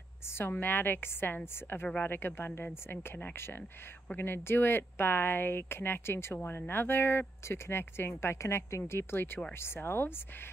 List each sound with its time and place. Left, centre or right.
0.4 s speech: left